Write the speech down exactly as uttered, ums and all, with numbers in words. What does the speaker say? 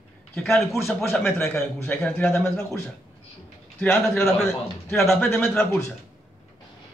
Και κάνει κούρσα, πόσα μέτρα έκανε κούρσα, έκανε τριάντα μέτρα κούρσα. τριάντα, τριάντα πέντε, τριάντα πέντε μέτρα κούρσα.